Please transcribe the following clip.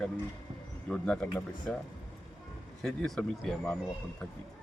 ठिकाणी योजना करण्यापेक्षा हे जी समिती आहे मानवा पंथाची.